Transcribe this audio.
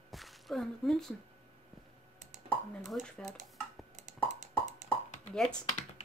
300 Münzen. Und ein Holzschwert. Und jetzt?